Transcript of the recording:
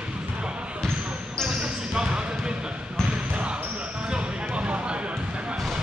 但是举高，然后在这边等，然后这边打。